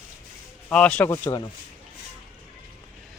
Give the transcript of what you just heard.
আওয়াজটা করছো কেন?